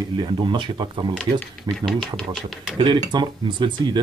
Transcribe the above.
اللي عندهم نشيطه أكثر من القياس ما يتناولوش حب الرشاد. كذلك التمر بالنسبة للسيدات.